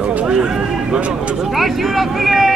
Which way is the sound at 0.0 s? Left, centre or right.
Right.